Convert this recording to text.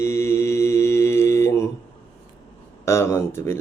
আমানতু।